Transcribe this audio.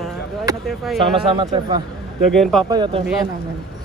Doain Teva ya. Sama-sama Teva. Jagain papa ya Teva. Amin, amin.